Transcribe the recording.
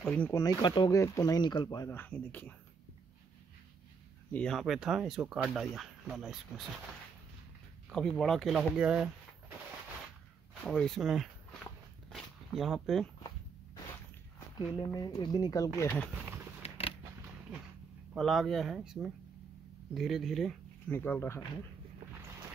और इनको नहीं काटोगे तो नहीं निकल पाएगा। ये देखिए, ये यहाँ पे था, इसको काट डाला इसको से। काफ़ी बड़ा केला हो गया है। और इसमें यहाँ पे केले में ये भी निकल गया है, फल आ गया है, इसमें धीरे धीरे निकल रहा है।